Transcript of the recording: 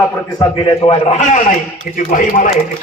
प्रतिसाद दिल्याशिवाय राहणार नाही. ह्याची ग्वाही मला, ह्याची.